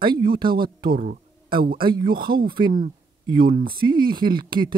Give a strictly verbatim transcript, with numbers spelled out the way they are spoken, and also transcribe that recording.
أي توتر أو أي خوف ينسيه الكتاب.